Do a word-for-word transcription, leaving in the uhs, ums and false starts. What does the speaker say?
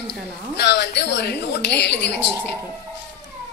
நான் வந்து ஒரு நோட்ல எழுதி வச்சிருக்கேன்.